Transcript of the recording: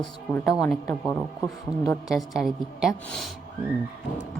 স্কুলটাও অনেকটা বড়, খুব সুন্দর জাস্ট চারিদিকটা।